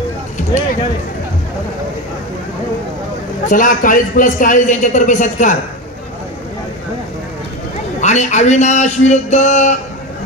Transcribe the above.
चला, काळीज प्लस काळीज यांच्यातर्फे सत्कार. आणि अविनाश विरुद्ध.